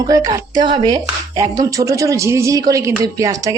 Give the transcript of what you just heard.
করে কাটতে হবে, একদম ছোট ছোট ঝিরিঝিরি করে কিন্তু পেঁয়াজটাকে।